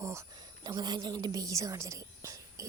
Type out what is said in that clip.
ഓ, നമുക്ക് നേരെ ഞാൻ എന്റെ ബേസ് കാണിച്ചത്.